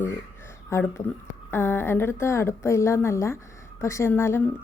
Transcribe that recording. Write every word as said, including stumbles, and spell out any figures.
അടുപ്പം എന്റെ അടുത്ത് അടുപ്പമില്ല എന്നല്ല, പക്ഷെ എന്നാലും.